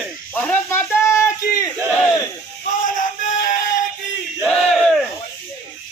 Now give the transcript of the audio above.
भारत माता की जय.